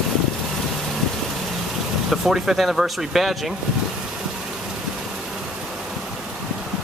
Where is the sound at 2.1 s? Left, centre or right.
Centre.